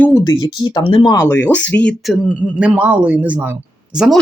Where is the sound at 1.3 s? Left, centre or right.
Left.